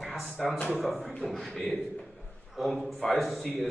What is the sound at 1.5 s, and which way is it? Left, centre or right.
Speech, centre.